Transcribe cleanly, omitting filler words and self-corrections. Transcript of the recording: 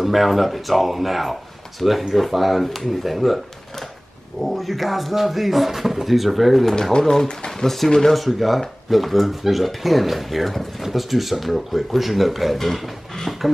Mount up, it's on now. So they can go find anything. Look. Oh, you guys love these. But these are very limited. Hold on. Let's see what else we got. Look, Boo, there's a pen in here. Let's do something real quick. Where's your notepad, Boo? Come.